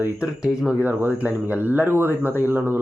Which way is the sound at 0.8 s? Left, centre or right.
Right.